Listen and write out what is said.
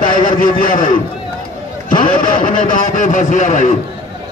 Tiger जीत गया भाई, ये तो अपने गांव पे फंस गया भाई।